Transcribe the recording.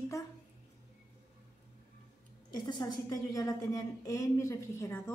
Esta salsita yo ya la tenía en mi refrigerador.